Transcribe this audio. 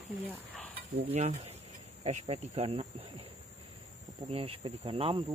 Iya. Pupuknya SP36. Pupuknya SP36 tuh.